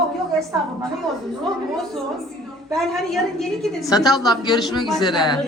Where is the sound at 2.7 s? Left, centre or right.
Centre.